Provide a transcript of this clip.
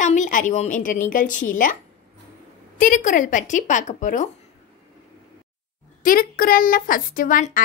தமிழ் அறிவோம் என்ற நிகழ்ச்சியில் திருக்குறள் பற்றி பார்க்க போகிறோம். திருக்குறளில் ஃபஸ்ட்டு ஒன்.